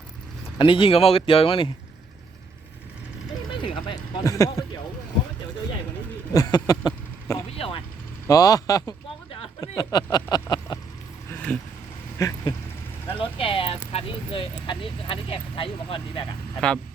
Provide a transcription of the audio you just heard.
อันนี้ยิ่งกว่าหม้อก๋วยเตี๋ยวอีกมั้งนี่ ไม่ถึงครับไม่บอลหม้อก๋วยเตี๋ยวหม้อก๋วยเตี๋ยวจะใหญ่กว่านี้พี่ของพี่เอี่ยวไง อ๋อ หม้อก๋วยเตี๋ยวนี่แล้วรถแกคันนี้เคยคันนี้แกใช้อยู่มาก่อนดีแม็กอะ ครับ